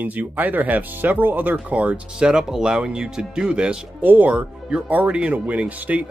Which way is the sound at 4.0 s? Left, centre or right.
Right.